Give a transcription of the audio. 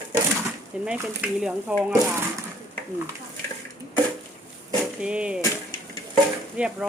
เห็นไหมเป็นสีเหลืองทองอร่าม โอเค เรียบร้อย